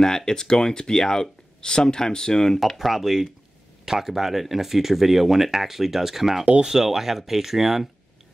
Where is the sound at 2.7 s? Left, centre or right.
Centre.